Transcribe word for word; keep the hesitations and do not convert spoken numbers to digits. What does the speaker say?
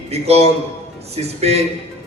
Beacon, सिस्पे.